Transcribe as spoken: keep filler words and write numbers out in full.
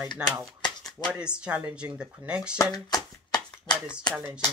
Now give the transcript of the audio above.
Right now, what is challenging the connection? What is challenging?